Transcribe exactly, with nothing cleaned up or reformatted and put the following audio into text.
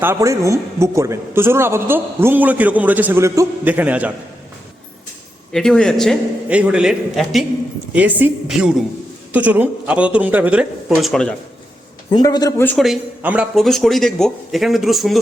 তারপরে room book করবেন। তো চলুন, আপাতত রুমগুলো কীরকম রয়েছে সেগুলো একটু দেখে নেওয়া যাক। এটি হয়ে যাচ্ছে এই হোটেলের একটি AC view room. তো চলুন, আপাতত রুমটার ভেতরে প্রবেশ করা যাক। রুমটার ভেতরে প্রবেশ করেই আমরা প্রবেশ করেই দেখব এখানে দুটো সুন্দর।